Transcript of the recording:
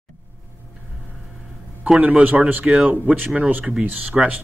According to the Mohs hardness scale, which minerals could be scratched